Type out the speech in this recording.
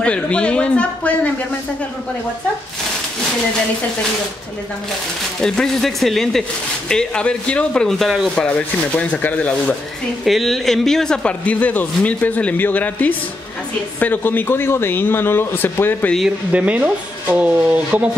Súper bien. De WhatsApp, pueden enviar mensaje al grupo de WhatsApp y se les realiza el pedido, se les damos la atención. El precio está excelente. A ver, quiero preguntar algo para ver si me pueden sacar de la duda. Sí. El envío es a partir de 2,000 pesos, el envío gratis. Así es. Pero con mi código de IN, Manolo, ¿se puede pedir de menos? ¿O cómo funciona?